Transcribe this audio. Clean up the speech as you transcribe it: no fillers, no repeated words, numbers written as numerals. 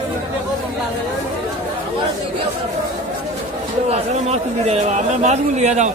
মাছ তুলি দেয়, আমরা মাছগুলো লিয়ে দাও।